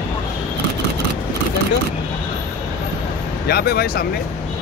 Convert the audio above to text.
यहाँ पे भाई सामने।